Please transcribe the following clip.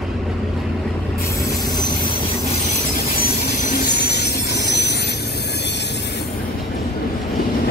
(no speech)